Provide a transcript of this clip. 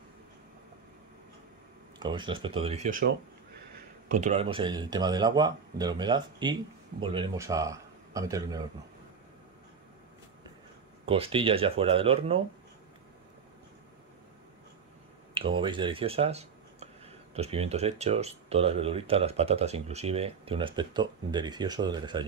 Como veis, un aspecto delicioso. Controlaremos el tema del agua, de la humedad y volveremos a meterlo en el horno. Costillas ya fuera del horno. Como veis, deliciosas. Los pimientos hechos, todas las verduritas, las patatas inclusive, tiene un aspecto delicioso de desayuno.